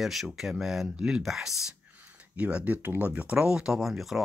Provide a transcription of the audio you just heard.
وكمان للبحث. يبقى دي الطلاب بيقرأوا، طبعا بيقرأوا.